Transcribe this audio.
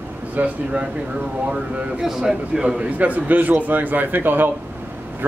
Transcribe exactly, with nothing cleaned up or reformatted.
Zesty Raccoon River water today? That's gonna make Yes, I do. this- Okay, he's got some visual things I think I'll help.